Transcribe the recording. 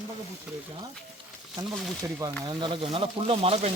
செண்பக பூச்செடி வச்சோம். செண்பக பூச்செடி பாருங்கள், எந்த அளவுக்கு நல்லா ஃபுல்லாக மழை பெஞ்ச.